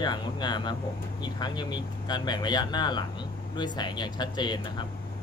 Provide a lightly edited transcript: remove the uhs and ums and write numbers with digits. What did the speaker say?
อย่างงดงามนะครับผม อีกทั้งยังมีการแบ่งระยะหน้าหลังด้วยแสงอย่างชัดเจนนะครับ